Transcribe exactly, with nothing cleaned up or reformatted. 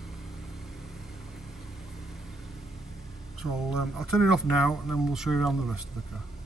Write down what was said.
So I'll, um, I'll turn it off now and then we'll show you around the rest of the car.